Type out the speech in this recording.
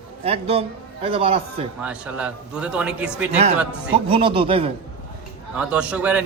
একদম এই যে বাড়াচ্ছে। মাশাআল্লাহ, দুধে তো অনেক স্পিড দেখতে পাচ্ছি। খুব ঘন দুধ, এই যে। আমার দর্শক ভাইরা।